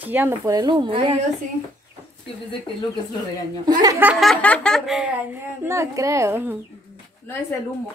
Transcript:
Chillando por el humo. Ay, yo sí. Yo pensé que Lucas lo regañó. No creo. No es el humo.